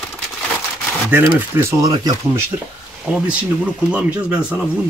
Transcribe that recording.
Deneme filtresi olarak yapılmıştır. Ama biz şimdi bunu kullanmayacağız. Ben sana bunun